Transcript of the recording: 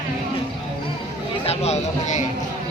มีสามล้อก็ไม่ใช่